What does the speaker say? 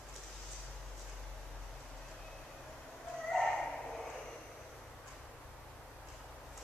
(no speech)